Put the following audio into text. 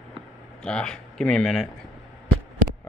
Give me a minute.